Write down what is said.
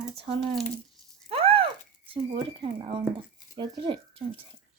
저는 지금 머리카락 나온다. 여기를 좀 제가.